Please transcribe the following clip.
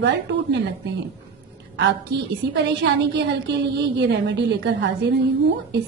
बाल टूटने लगते हैं। आपकी इसी परेशानी के हल के लिए ये रेमेडी लेकर हाजिर हुई हूँ।